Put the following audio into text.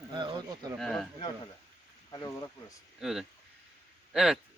Ha, o taraf. He. Güzel kale. Kale olarak burası. Öyle. Evet.